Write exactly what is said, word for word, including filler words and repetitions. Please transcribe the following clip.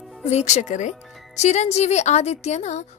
ವೀಕ್ಷಕರೇ, ಚಿರಂಜೀವಿ ಆದಿತ್ಯನ.